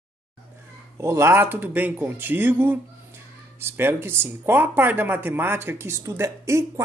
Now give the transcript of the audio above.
Olá, tudo bem contigo? Espero que sim. Qual a parte da matemática que estuda equações?